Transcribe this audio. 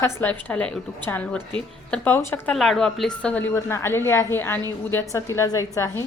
खास लाईफस्टाईल या यूट्यूब चॅनलवरती. तर पाहू शकता, लाडू आपले सहलीवरनं आलेले आहे आणि उद्याचा तिला जायचं आहे.